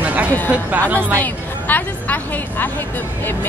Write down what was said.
Like, I can cook, but I don't like. I hate to admit.